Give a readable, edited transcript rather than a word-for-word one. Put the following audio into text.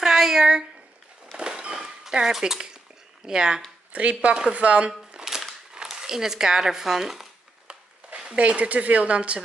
Airfryer. Daar heb ik, ja, 3 pakken van. In het kader van beter te veel dan te